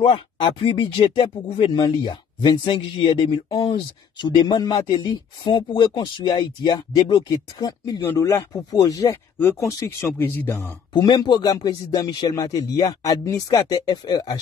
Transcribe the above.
Lwa appui budgétaire pour gouvernement li a. 25 juillet 2011, sous demande Martelly, Fonds pour reconstruire Haïti a débloqué 30 millions de dollars pour projet reconstruction président. Pour même programme président Michel Martelly a, administrateur FRH.